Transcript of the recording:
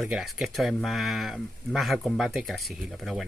Grass, que esto es más al combate que al sigilo, pero bueno.